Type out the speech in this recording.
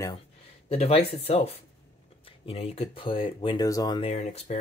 The device itself, you could put Windows on there and experiment.